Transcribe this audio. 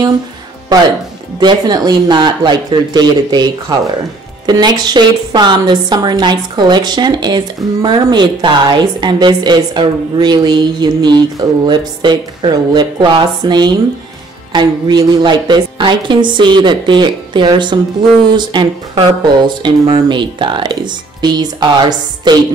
But definitely not like your day-to-day color. The next shade from the Summer Nights collection is Mermaid Thighs, and this is a really unique lipstick or lip gloss name. I really like this. I can see that there are some blues and purples in Mermaid Thighs. These are statement.